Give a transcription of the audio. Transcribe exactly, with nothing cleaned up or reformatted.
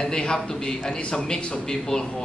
And they have to be, and it's a mix of people who